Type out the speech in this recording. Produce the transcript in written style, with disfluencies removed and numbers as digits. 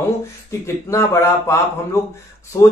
कि कितना बड़ा पाप हम लोग सोच।